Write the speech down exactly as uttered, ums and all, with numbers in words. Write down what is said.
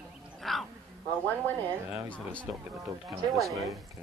Well, one went in. Now he's not going to stop, get the dog to come out this way. Two went in. Okay.